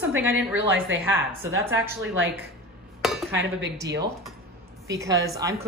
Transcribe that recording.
Something I didn't realize they had. So that's actually like kind of a big deal because I'm